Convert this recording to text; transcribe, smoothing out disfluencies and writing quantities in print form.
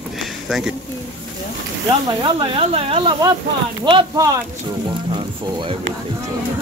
Thank you. Yalla, yalla, yalla, yalla, 1 pound, 1 pound. So £1 for everything.